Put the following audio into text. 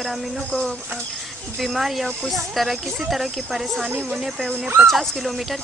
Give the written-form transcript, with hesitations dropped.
ग्रामीणों को बीमार या किसी तरह की परेशानी होने पर उन्हें 50 किलोमीटर।